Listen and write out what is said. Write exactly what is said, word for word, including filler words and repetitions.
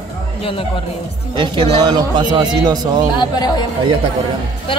Yo no he corrido. Es que no, los pasos así no son. Ahí está corriendo. Pero